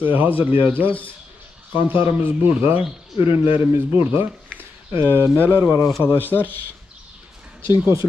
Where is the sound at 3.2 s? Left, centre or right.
Right.